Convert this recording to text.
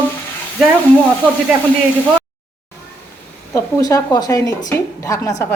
যাই হোক, সবজিটা এখন দিয়ে দিব। তো পুঁই শাক কষাই নিচ্ছি ঢাকনা চাপা।